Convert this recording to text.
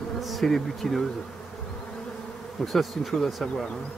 C'est les butineuses. Donc ça, c'est une chose à savoir. Hein.